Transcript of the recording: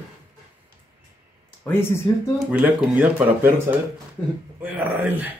Oye, ¿sí es cierto? Huele a comida para perros, a ver. Voy a agarrar el...